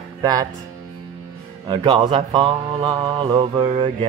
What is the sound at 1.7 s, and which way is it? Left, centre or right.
Speech, centre.